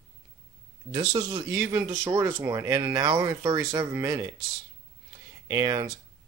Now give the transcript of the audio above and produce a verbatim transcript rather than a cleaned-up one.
This is even the shortest one, at an hour and thirty-seven minutes. And